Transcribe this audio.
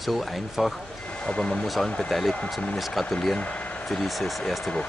So einfach, aber man muss allen Beteiligten zumindest gratulieren für dieses erste Wochenende.